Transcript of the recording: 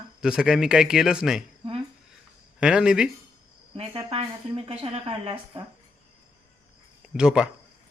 जसं काय मी काय केलंच नाही. हं? है ना निधी? नाही तर पाण्यातून मी कशाला काढलं असतं? झोपा.